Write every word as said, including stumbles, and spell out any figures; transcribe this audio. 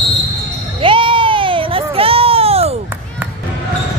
Yay! Let's go!